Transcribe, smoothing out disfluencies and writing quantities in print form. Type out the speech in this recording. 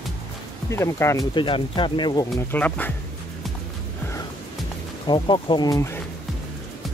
ที่ทำการอุทยานชาติแม่วงนะครับ เขาก็คง